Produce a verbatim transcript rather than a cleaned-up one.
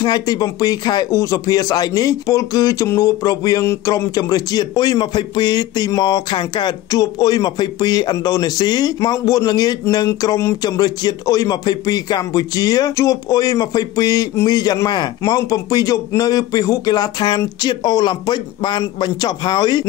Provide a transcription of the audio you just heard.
ថ្ងៃទីប្រាំពីរខែឧសភាស្អែកនេះ ពលគឺជំនួបរវាងក្រុមជម្រើសជាតិអ៊ុយម្ភៃពីរទីម៉ខាងកើតជួបអ៊ុយម្ភៃពីរឥណ្ឌូនេស៊ីម៉ោងបួនល្ងាច និងក្រុមជម្រើសជាតិអ៊ុយម្ភៃពីរកម្ពុជាជួបអ៊ុយម្ភៃពីរមីយ៉ាន់ម៉ាម៉ោងប្រាំពីរយប់ នៅពហុកីឡាដ្ឋានជាតិអូឡាំពិកបានបញ្ចប់ហើយ។